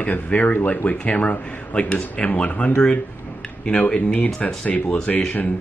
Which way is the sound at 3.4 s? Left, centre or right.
Centre.